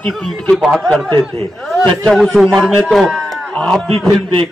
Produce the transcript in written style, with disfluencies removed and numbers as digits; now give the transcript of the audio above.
पीट के बात करते थे। चचा उस उम्र में तो आप भी फिल्म देख।